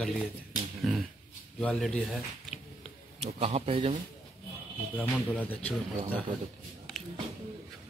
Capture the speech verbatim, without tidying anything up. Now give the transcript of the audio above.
कर लिए थे, जो ऑलरेडी है। तो कहाँ पे है जमीन? ब्राह्मण टोला दक्षिण में पड़ता है।